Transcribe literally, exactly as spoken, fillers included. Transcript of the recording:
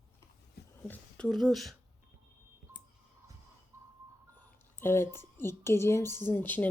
Dur dur. Evet, ilk gece hem sizin için.